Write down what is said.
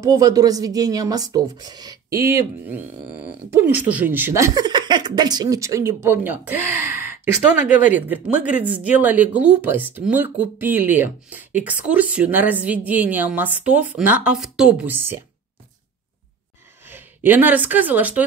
Поводу разведения мостов. И помню, что женщина, дальше ничего не помню. И что она говорит? Говорит, мы, говорит, сделали глупость, мы купили экскурсию на разведение мостов на автобусе. И она рассказывала, что